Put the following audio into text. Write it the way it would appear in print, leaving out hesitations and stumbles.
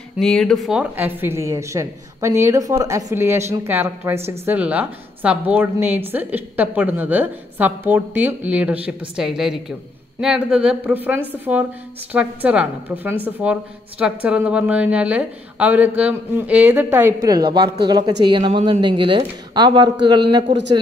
Need for affiliation. അപ്പം need for affiliation characteristics ഉള്ള subordinates ഇഷ്ടപ്പെടുന്നത് സപ്പോർട്ടീവ് ലീഡർഷിപ്പ് സ്റ്റൈലായിരിക്കും. ഇനി അടുത്തത് preference four സ്ട്രക്ചറാണ്. Preference four structure എന്ന് പറഞ്ഞു കഴിഞ്ഞാൽ അവർക്ക് ഏത് ടൈപ്പിലുള്ള വർക്കുകളൊക്കെ ചെയ്യണമെന്നുണ്ടെങ്കിൽ ആ വർക്കുകളിനെ കുറിച്ച്.